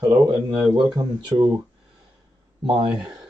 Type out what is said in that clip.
Hello and welcome to my